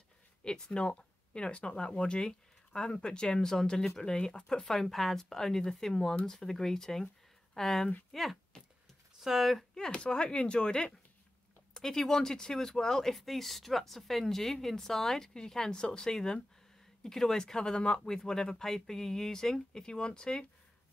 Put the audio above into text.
It's not, you know, it's not that wodgy. I haven't put gems on deliberately. I've put foam pads, but only the thin ones for the greeting. Yeah. So I hope you enjoyed it. If you wanted to as well, if these struts offend you inside, because you can sort of see them, you could always cover them up with whatever paper you're using if you want to.